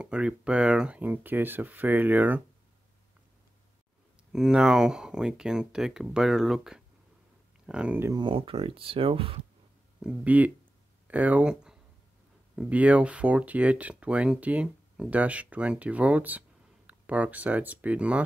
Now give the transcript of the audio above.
Repair in case of failure. Now we can take a better look at the motor itself. BL4820-20 volts, Parkside Speedmaster.